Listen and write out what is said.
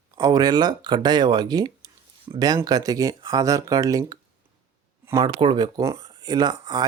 ಅವರೆಲ್ಲ ಕಡ್ಡಾಯವಾಗಿ ಬ್ಯಾಂಕ್ ಖಾತೆಗೆ ಆಧಾರ್ ಕಾರ್ಡ್ ಲಿಂಕ್ ಮಾಡಿಕೊಳ್ಬೇಕು. ಇಲ್ಲ.